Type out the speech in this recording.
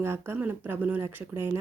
గాక. మన ప్రభును రక్షకుడైన.